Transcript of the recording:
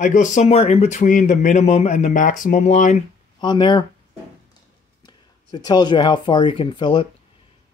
I go somewhere in between the minimum and the maximum line on there. So it tells you how far you can fill it.